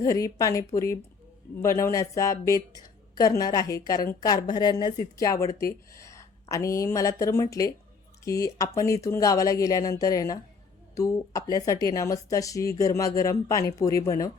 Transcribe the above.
घरी पाणीपुरी बनवण्याचा बेत करणार आहे, कारण कारभाऱ्यांनाच इतकी आवडते. आणि मला तर म्हटले की आपण इथून गावाला गेल्यानंतर आहे ना, तू आपल्यासाठी आहे ना मस्त अशी गरमागरम पाणीपुरी बनव.